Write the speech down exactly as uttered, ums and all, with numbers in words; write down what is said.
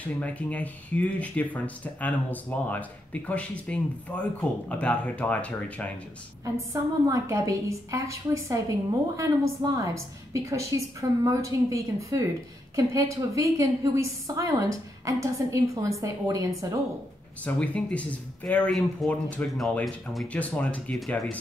Making a huge difference to animals' lives because she's being vocal about her dietary changes. And someone like Gabby is actually saving more animals' lives because she's promoting vegan food compared to a vegan who is silent and doesn't influence their audience at all. So we think this is very important to acknowledge, and we just wanted to give Gabby